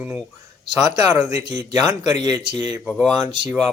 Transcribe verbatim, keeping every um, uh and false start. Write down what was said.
સાચા હૃદયથી ધ્યાન કરીએ છીએ. ભગવાન શિવ.